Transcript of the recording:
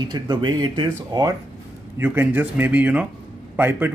Eat it the way it is, or you can just maybe, you know, pipe it.